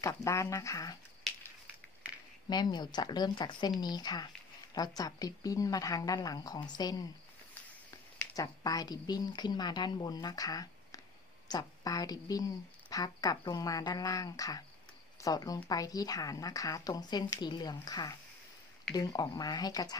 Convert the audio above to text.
กลับด้านนะคะ แม่เหมียวจะเริ่มจากเส้นนี้ค่ะ เราจับริบบิ้นมาทางด้านหลังของเส้น จับปลายริบบิ้นขึ้นมาด้านบนนะคะ จับปลายริบบิ้นพับกลับลงมาด้านล่างค่ะ สอดลงไปที่ฐานนะคะ ตรงเส้นสีเหลืองค่ะ ดึงออกมาให้กระชับ